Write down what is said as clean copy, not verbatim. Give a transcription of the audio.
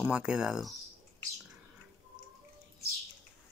Cómo ha quedado.